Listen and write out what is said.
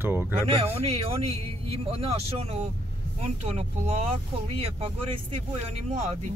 To grebe. Pa ne, oni, znaš, ono, on to ono polako, lijepa, gore s te boje, oni mladi.